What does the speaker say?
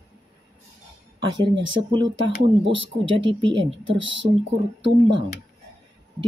Akhirnya 10 tahun bosku jadi PM tersungkur tumbang.